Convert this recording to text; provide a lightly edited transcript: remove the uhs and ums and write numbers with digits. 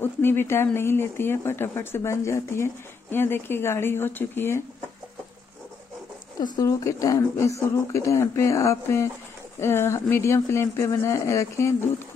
उतनी भी टाइम नहीं लेती है, फटाफट से बन जाती है। यहाँ देखिए गाढ़ी हो चुकी है। तो शुरू के टाइम पे आप मीडियम फ्लेम पे बनाए रखें दूध।